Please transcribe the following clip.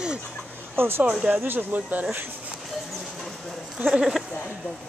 Oh, sorry, Dad. This just looked better.